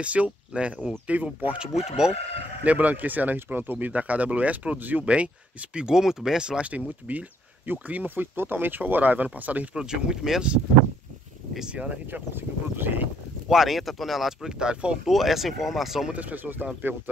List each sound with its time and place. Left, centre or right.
0.0 s speech: right
1.7 s speech: centre
2.6 s speech: right
5.0 s speech: right
7.1 s speech: right
9.8 s speech: centre
11.7 s speech: right
12.1 s speech: right
13.5 s speech: centre
14.6 s speech: centre
15.0 s speech: centre
16.1 s speech: right